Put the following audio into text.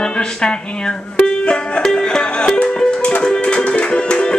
Understand.